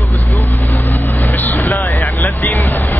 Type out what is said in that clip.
بأسلوب مش لا يعني لا الدين.